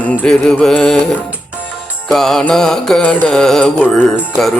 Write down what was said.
என்றிருவர் காணா கடவுள்.